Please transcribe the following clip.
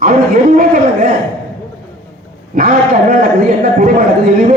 அவருக்கு எதுவுமே தெரியலங்க. நாட்டில் என்ன நடக்குது, என்ன குடும்பம் நடக்குது, எதுவுமே.